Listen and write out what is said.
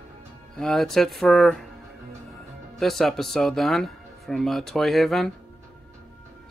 That's it for this episode then from Toyhaven.